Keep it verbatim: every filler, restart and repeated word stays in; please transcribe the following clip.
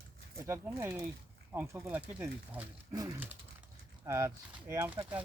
এটার জন্য এই অংশগুলো কেটে দিতে হবে। আর এই আমটাকে।